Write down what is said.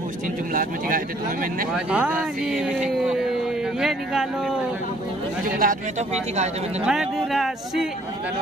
उस दिन जुमलात में दिखाए थे तुम्हें मैंने। हाँ जी, ये निकालो। जुमलात में तो भी दिखाए थे मैंने। मद्रासी।